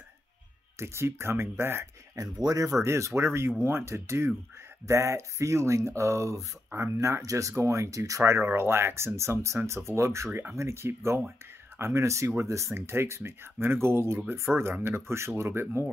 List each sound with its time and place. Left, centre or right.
0.7 s speech: right
2.1 s speech: right
2.8 s speech: right